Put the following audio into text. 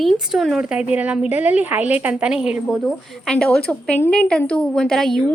Green stone ನೋಡ್ತಾ ಇದ್ದೀರಲ್ಲ, ಮಿಡಲಲ್ಲಿ highlight ಅಂತಲೇ ಹೇಳ್ಬೋದು. And also pendant ಅಂತೂ ಒಂಥರ.